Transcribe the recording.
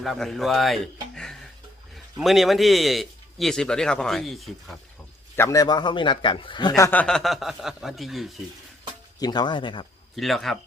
ร่ำรวย มื้อนี้วันที่ 20แล้วดิครับพ่อหอย ที่ 20ครับผม จำได้ว่าเขามีนัดกัน นี่นะวันที่ 20 กินข้าวง่ายไหมครับ กินแล้วครับ